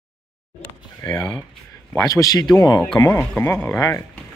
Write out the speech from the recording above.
Yeah. Watch what she doing. Come on, come on, right?